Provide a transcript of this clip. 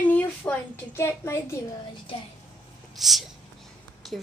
New phone to get my Diwali time.